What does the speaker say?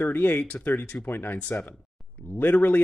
38 to 32.97. Literally